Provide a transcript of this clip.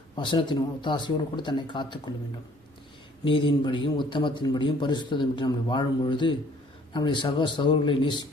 வசனத்தின் ஒத்தாசையோடு கூட தன்னை காத்துக்கொள்ள வேண்டும். நீதியின்படியும் உத்தமத்தின்படியும் பரிசுத்தத்தின்படி நம்மை வாழும் பொழுது நம்முடைய சகோதரர்களை நேசிக்கும்.